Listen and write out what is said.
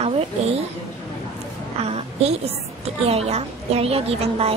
Our A is the area given by